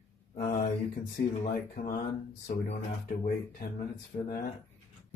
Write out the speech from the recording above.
You can see the light come on, so we don't have to wait 10 minutes for that.